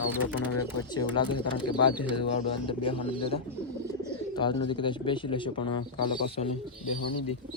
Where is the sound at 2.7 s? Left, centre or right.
Centre.